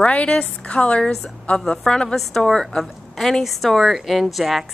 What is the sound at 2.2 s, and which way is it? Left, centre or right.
Speech, centre.